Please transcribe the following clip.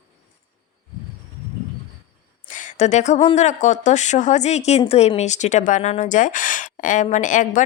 তো দেখো বন্ধুরা, কত সহজেই কিন্তু এই মিষ্টিটা বানানো যায়। মানে একবার।